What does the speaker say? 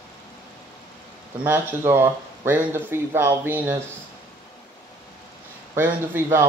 The matches are Raven defeat Val Venis. Raven defeat Val.